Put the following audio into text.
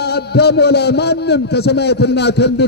አዳም ወላ ማንም ከሰማያትና ከምድር።